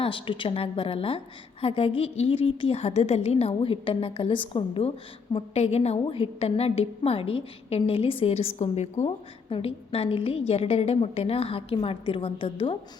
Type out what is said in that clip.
ಅಷ್ಟು ಚೆನ್ನಾಗಿ ಬರಲ್ಲ. ಹಾಗಾಗಿ ಈ ರೀತಿಯ ಹದದಲ್ಲಿ ನಾವು ಹಿಟ್ಟನ್ನು ಕಲಿಸ್ಕೊಂಡು ಮೊಟ್ಟೆಗೆ ನಾವು ಹಿಟ್ಟನ್ನು ಡಿಪ್ ಮಾಡಿ ಎಣ್ಣೆಯಲ್ಲಿ ಸೇರಿಸ್ಕೊಬೇಕು. ನೋಡಿ, ನಾನಿಲ್ಲಿ ಎರಡೆರಡೇ ಮೊಟ್ಟೆನ ಹಾಕಿ ಮಾಡ್ತಿರುವಂಥದ್ದು.